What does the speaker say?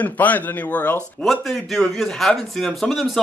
Find it anywhere else. What they do, if you guys haven't seen them, some of them sell